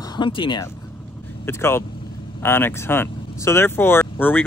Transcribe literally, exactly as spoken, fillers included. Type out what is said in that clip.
Hunting app. It's called onX Hunt. So therefore, where we